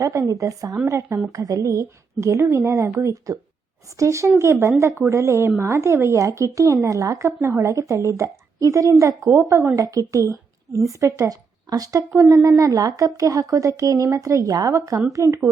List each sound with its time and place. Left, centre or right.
0.0 s a woman's voice: right
0.9 s a woman's voice: right
6.2 s a woman's voice: right
7.3 s a woman's voice: right
9.7 s speech: right
12.1 s a woman's voice: right